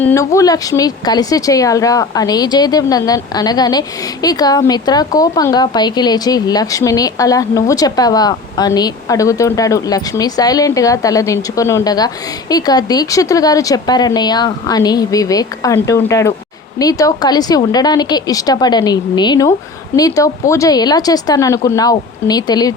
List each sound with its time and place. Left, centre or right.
0.0 s speech: centre